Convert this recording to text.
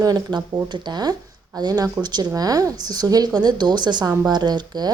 எனக்கு நான் போட்டுட்டேன், அதையும் நான் குடிச்சிருவேன். ஸோ சுஹேலுக்கு வந்து தோசை சாம்பார் இருக்குது.